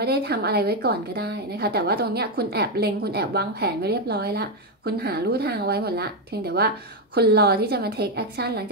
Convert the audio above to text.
ไม่ได้ทำอะไรไว้ก่อนก็ได้นะคะ แต่ว่าตรงเนี้ยคุณแอบเล็งคุณแอบวางแผนไว้เรียบร้อยละ คุณหาลู่ทางเอาไว้หมดละเพียงแต่ว่าคุณรอที่จะมา take action หลัง